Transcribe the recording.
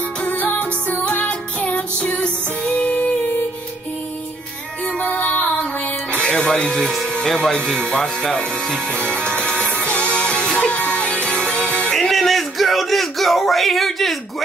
Along, so why can't you see? You belong with me. Everybody just watched out when she came in. And then this girl right here just